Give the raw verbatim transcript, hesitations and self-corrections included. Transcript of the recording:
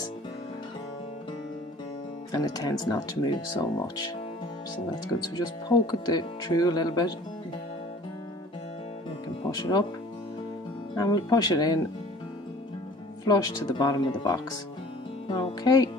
And it tends not to move so much. So that's good. So just poke it through a little bit. You can push it up and we'll push it in flush to the bottom of the box. Okay.